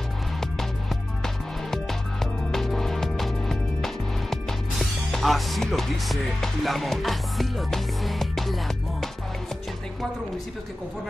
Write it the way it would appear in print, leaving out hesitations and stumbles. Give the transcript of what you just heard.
Así lo dice la MON. Así lo dice la MON. Para los 84 municipios que conforman.